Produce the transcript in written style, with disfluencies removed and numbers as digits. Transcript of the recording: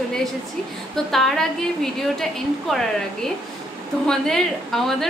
চলে এসেছি। তো তার আগে ভিডিওটা এন্ড করার আগে তোমাদের আমাদের।